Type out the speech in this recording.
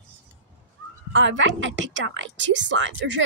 Alright, I picked out my two slimes. Or should